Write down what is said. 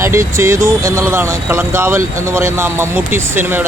Add ചെയ്തു എന്നുള്ളതാണ് കളങ്കാവൽ എന്ന് പറയുന്ന മമ്മൂട്ടി സിനിമയുടെ.